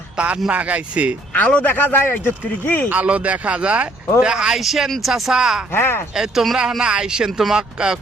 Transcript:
তার নাগাইছে। আলো দেখা যায় এইজত করি কি? আলো দেখা যায়। ও। তে আইসেন চাচা। হ্যাঁ। এই তোমরা না আইসেন, তোমাক।